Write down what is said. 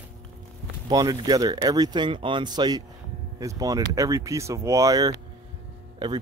Bonded together. Everything on site is bonded. Every piece of wire, every